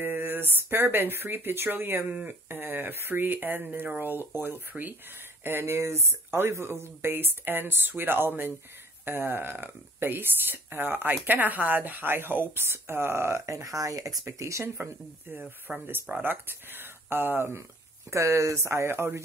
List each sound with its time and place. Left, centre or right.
0.0 s speech: right
15.9 s speech: right
18.1 s speech: right